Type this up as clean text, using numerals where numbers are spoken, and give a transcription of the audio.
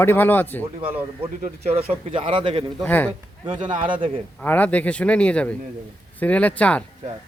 Body ভালো আছে। Body ভালো আছে, বডি টডি চেহারা সব কিছু আড়া দেখে নেবে। দর্শক বিবেচনা আড়া দেখে। আড়া দেখে শুনে নিয়ে যাবে। নিয়ে যাবে। সিরিয়ালের 4। 4।